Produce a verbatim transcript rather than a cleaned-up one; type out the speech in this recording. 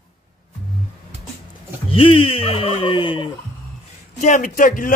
Yeah! Tell me, Turkey.